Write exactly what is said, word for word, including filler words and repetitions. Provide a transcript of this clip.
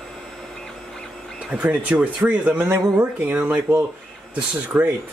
I printed two or three of them and they were working, and I'm like, well, this is great.